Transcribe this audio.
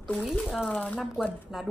Túi 5 quần là đủ.